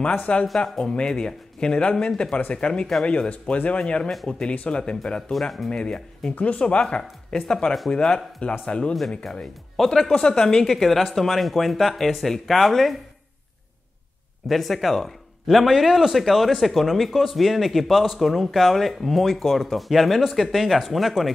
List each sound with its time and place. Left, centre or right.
0.1 s speech: left
0.7 s speech: centre
3.3 s speech: left; by 5.2 s centre
5.3 s speech: centre
5.7 s speech: left
6.3 s speech: left
7.0 s speech: centre
14.5 s speech: centre
15.4 s speech: centre